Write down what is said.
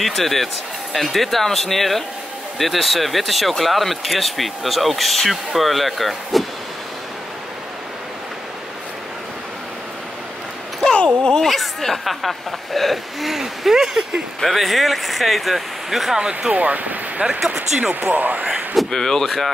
Genieten dit. En dit, dames en heren, dit is witte chocolade met crispy. Dat is ook super lekker. Wow! We hebben heerlijk gegeten. Nu gaan we door naar de Cappuccino Bar. We wilden graag